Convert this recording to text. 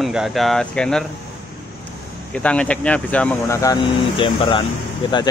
Nggak ada scanner, kita ngeceknya bisa menggunakan jemperan. Kita cek.